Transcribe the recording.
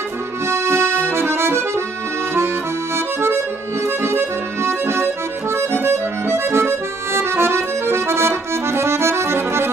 (no speech)